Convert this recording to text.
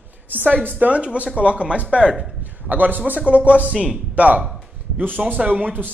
Se sair distante, você coloca mais perto. Agora, se você colocou assim, tá, e o som saiu muito